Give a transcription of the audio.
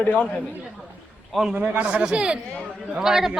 On ফ্রেমে কাটা খাইতেছেন।